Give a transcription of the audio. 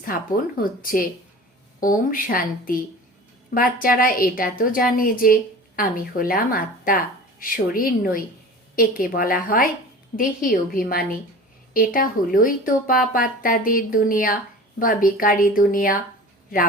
স্থাপন হচ্ছে। ওম শান্তি। বাচ্চারা এটা তো জানে যে আমি হলাম আত্মা, শরীর নই। একে বলা হয় দেহি অভিমানী। এটা হলোই তো পাপ আত্মাদের দুনিয়া বা বেকারি দুনিয়া।